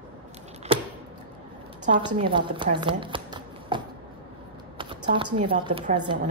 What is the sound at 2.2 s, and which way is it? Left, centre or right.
Speech, centre.